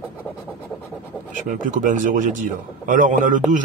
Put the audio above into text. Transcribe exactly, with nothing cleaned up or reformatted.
Je sais même plus combien de zéros j'ai dit là. Alors on a le douze.